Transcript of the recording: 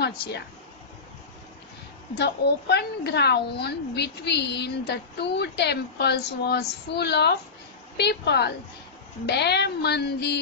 પહોંચ્યા. The open ground between the two temples was full of people. બે મંદિર.